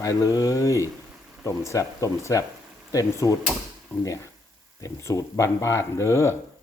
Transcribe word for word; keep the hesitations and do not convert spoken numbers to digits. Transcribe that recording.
ไปเลยต้มแซ่บต้มแซ่บเต็มสูตรเนี่ย เต็มสูตรบ้านๆเด้อ